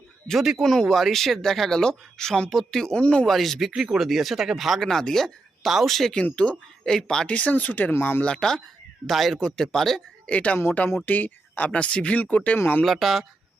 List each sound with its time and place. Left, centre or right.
0.3 s speech: centre
2.8 s speech: centre
3.2 s speech: centre
6.3 s speech: left
6.8 s speech: centre
7.3 s speech: left
7.9 s speech: left
8.2 s speech: centre
9.0 s speech: centre
10.2 s speech: left
10.8 s speech: left
12.8 s speech: centre